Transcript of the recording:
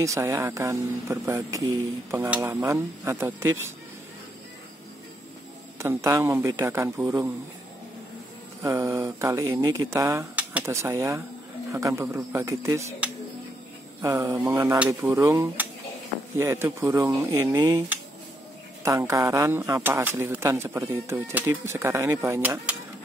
Saya akan berbagi pengalaman atau tips tentang membedakan burung. Kali ini kita atau saya akan berbagi tips mengenali burung, yaitu burung ini tangkaran apa asli hutan seperti itu. Jadi sekarang ini banyak